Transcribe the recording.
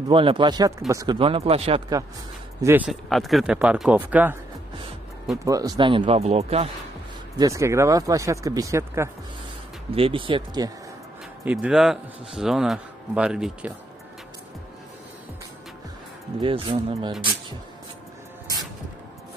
Футбольная площадка, баскетбольная площадка. Здесь открытая парковка. Вот здание два блока. Детская игровая площадка, беседка, две беседки и два зоны барбекю. Две зоны барбекю.